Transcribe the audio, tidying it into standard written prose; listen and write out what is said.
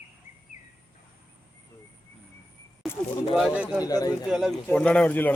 कोंढाण्यावरची लढाई.